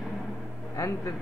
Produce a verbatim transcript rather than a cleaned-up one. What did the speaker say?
And the